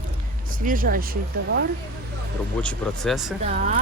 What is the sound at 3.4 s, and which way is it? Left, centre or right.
Speech, centre.